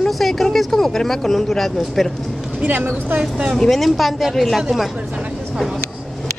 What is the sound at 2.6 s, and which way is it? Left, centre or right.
Speech, right.